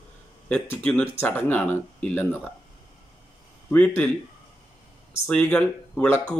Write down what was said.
എത്തിക്കുന്നൊരു ചടങ്ങാണ് ഇല്ലംനിറ. വീട്ടിൽ സ്ത്രീകൾ വിളക്ക്.